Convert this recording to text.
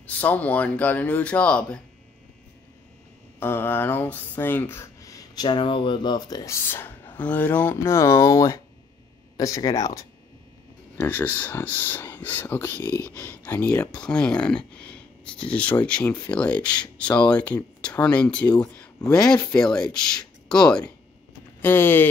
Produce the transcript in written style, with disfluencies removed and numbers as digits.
Someone got a new job. I don't think Jenima would love this. I don't know. Let's check it out. There's just okay. I need a plan to destroy Chain Village so I can turn into Red Village. Good. Hey.